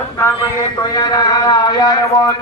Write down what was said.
துயரகராயர்வோன்.